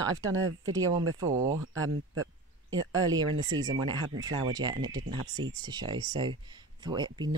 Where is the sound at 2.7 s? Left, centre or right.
Centre.